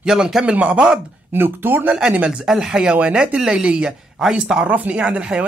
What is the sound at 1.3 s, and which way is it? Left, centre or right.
Speech, right.